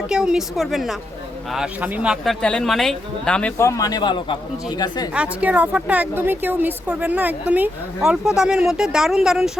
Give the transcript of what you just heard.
কেউ মিস করবেন না। আর শামীমা আক্তার চ্যানেল মানেই দামে কম মানে ভালো কাপড়, ঠিক আছে? আজকের অফারটা একদমই কেউ মিস করবেন না, একদমই অল্প দামের মধ্যে দারুণ দারুণ।